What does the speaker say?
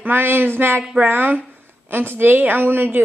My name is Mac Brown, and today I'm going to do